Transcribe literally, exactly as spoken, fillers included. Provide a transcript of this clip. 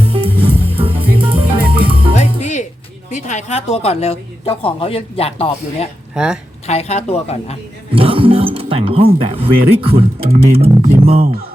เฮ้ยพี่ พี่ถ่ายค่าตัวก่อนเร็ว เจ้าของเขายังอยากตอบอยู่เนี่ย ฮะ ถ่ายค่าตัวก่อนอะ แต่งห้องแบบ very คุณมินิมอล